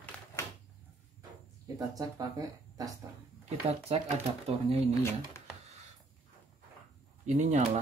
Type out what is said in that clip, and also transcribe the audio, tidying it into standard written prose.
Kita cek pakai tester. Kita cek adaptornya ini ya. Ini nyala.